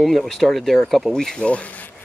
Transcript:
That was started there a couple weeks ago.